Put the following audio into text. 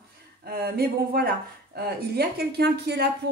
Mais bon, voilà. Il y a quelqu'un qui est là pour